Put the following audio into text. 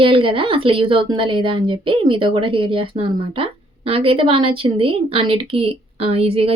చేయాలి కదా, అసలు యూజ్ అవుతుందా లేదా అని చెప్పి మీతో కూడా షేర్ చేస్తున్నాను అనమాట. నాకైతే బాగా నచ్చింది, అన్నిటికీ ఈజీగా.